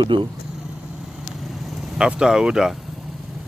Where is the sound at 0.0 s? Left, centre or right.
Right.